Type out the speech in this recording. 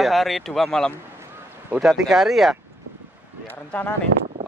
Hari 2 malam. Udah 3 hari ya? Ya rencana nih.